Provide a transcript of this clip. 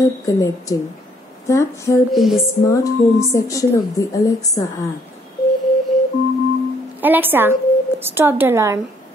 Help connecting. Tap Help in the Smart Home section of the Alexa app. Alexa, stop the alarm.